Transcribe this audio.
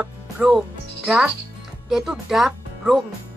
Brown, dark, dia itu dark brown.